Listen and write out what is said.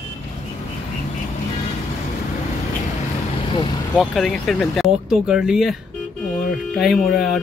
तो वॉक करेंगे फिर मिलते हैं। वॉक तो कर ली है और टाइम हो रहा है।